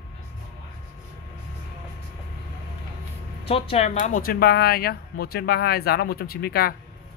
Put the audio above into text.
Chốt cho em mã 1/32 nhá. 1/32 giá là 190k.